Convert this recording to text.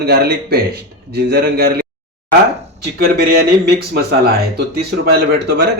Garlic paste, ginger and garlic. हा chicken biryani mix मसाला आहे, तो 30 रुपयाला भेटतो बरं.